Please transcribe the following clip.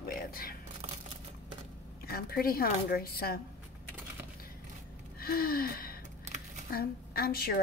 With. I'm pretty hungry, so I'm sure.